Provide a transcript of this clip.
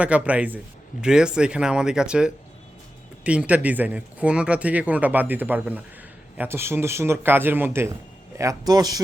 টাকা প্রাইসে ড্রেস। এখানে আমাদের কাছে তিনটা ডিজাইনের, কোনোটা থেকে কোনোটা বাদ দিতে পারবে না। এত সুন্দর সুন্দর কাজের মধ্যে, এত।